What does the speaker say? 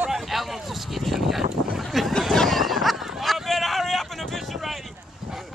How long's this skit going to go? I better hurry up and eviscerate him.